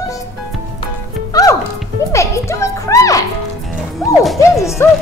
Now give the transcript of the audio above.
Oh, it made into a crab. Oh, this is so